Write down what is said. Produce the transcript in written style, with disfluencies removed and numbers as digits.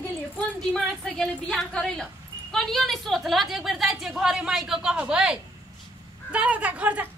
गेलियै कोन दिमाग से गेलै बियाह करै ल, कनियो नहि सोचल जे एक बेर जाइ छियै घरे माई के कहबै। जा जा घर जा।